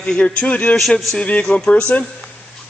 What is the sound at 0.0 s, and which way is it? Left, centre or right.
Speech, centre.